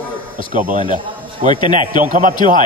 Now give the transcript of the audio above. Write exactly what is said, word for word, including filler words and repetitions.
Let's go, Belinda. Work the neck. Don't come up too high.